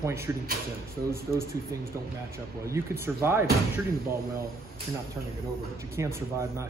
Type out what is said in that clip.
Point shooting percentage. Those two things don't match up well. You could survive not shooting the ball well if you're not turning it over, but you can't survive not